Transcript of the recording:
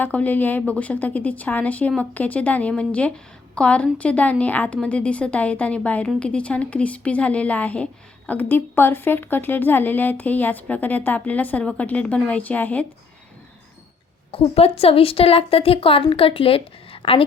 दाखवलेली आहे. बघू शकता किती छान असे मक्याचे दाणे म्हणजे कॉर्नचे दाणे आतमध्ये दिसत आहेत आणि बाहेरून किती छान क्रिस्पी झालेला आहे. अगदी परफेक्ट कटलेट झालेले आहेत हे. याच प्रकारे आता आपल्याला सर्व कटलेट बनवायचे आहेत. खूपच चविष्ट लागतात हे कॉर्न कटलेट आणि.